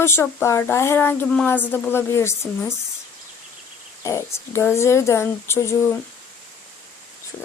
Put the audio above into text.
Shop'larda, herhangi bir mağazada bulabilirsiniz. Evet, gözleri döndü çocuğun. Şurada.